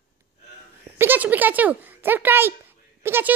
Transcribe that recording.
Pikachu, Pikachu, subscribe, Pikachu.